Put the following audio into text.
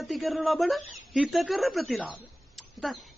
ඇති කරනු ලබන හිතකර ප්‍රතිලාභ. නැත්නම්.